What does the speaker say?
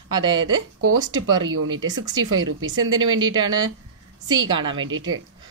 അതായത് cost per unit 65 rupees. എന്തിനു വേണ്ടിയിട്ടാണ്? സി കാണാൻ വേണ്ടിയിട്ട്.